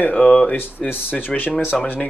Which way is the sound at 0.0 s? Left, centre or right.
Left.